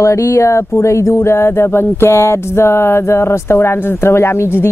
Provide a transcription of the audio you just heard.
Hostaleria pura i dura, de banquets, de restaurants, de treballar a migdia.